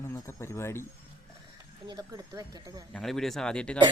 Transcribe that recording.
ഇന്നത്തെ പരിപാടി. ഇനി ഇതൊക്കെ എടുത്ത് വെക്കട്ടെ ഞാൻ. ഞങ്ങളുടെ വീഡിയോസ് ആദ്യമായിട്ട്.